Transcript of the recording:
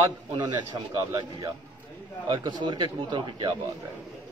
उन्होंने अच्छा मुकाबला किया। और कसूर के कबूतरों की क्या बात है।